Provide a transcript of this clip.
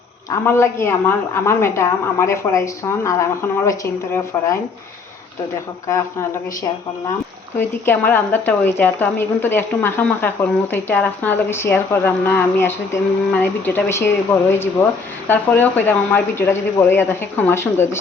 আমার লাগে আমার আমার ম্যাডাম আমারে ফরাইছন, আর এখন আমার বাচ্চা ফরাইন। তো দেখো, আপনার লগে শেয়ার করলাম। তো এদিকে আমার আন্দারটা হয়ে যায়, তো আমি এখন তো একটু মাখা মাখা করবো। তো এটা আর আপনার লগে শেয়ার করলাম না, আমি আসলে মানে ভিডিওটা বেশি বড় হয়ে যাব। তারপরেও কইলাম আমার ভিডিওটা যদি বড় হইয়া দেখে ক্ষমা সুন্দর।